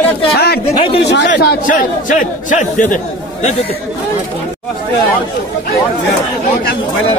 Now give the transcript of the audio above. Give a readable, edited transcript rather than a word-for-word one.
60 60 60 60 দে দে।